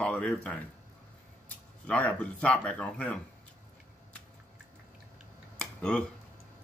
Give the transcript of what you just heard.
All of everything. So I gotta put the top back on him. Ugh.